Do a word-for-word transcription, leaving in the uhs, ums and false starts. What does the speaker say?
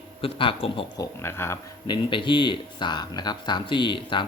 พฤษภาคม หกสิบหก นะครับ เน้นไปที่ สาม นะครับ สาม สี่ สาม